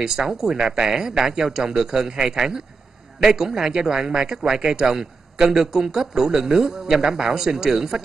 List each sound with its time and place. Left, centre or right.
0.0 s a man's voice: centre
3.4 s a man's voice: centre